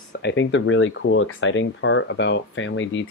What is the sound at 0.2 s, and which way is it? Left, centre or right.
Speech, left.